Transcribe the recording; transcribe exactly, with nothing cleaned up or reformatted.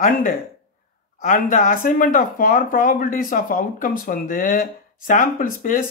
And அந்த assignment of for probabilities of outcomes வந்து sample space.